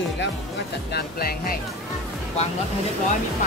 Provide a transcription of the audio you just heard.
แล้วผมก็จัดการแปลงให้ วางน็อตให้เรียบร้อยมี